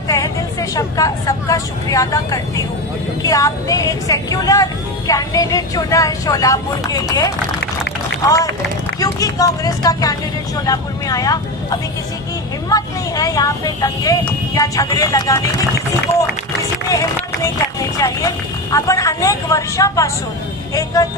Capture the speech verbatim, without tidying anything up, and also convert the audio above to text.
तहे दिल से सबका सबका शुक्रिया अदा करती हूँ कि आपने एक सेक्युलर कैंडिडेट चुना है शोलापुर के लिए और क्योंकि कांग्रेस का कैंडिडेट शोलापुर में आया, अभी किसी की हिम्मत नहीं है यहाँ पे दंगे या झगड़े लगाने की। किसी को किसी ने हिम्मत नहीं करनी चाहिए। आपण अनेक वर्षापासून एकत्र।